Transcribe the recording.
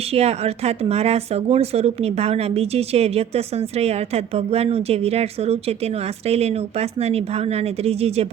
અર્થાત મારા સગુણ સ્વરૂપની ભાવના, બીજી છે વ્યક્ત સંશ્રયા અર્થાત ભગવાનનું જે વિરાટ સ્વરૂપ છે તેનો આશ્રય લઈને ઉપાસનાની ભાવના અને ત્રીજી જે.